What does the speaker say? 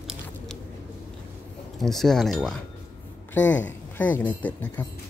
เสื้ออะไรวะ แพร่ยูไนเต็ดนะครับ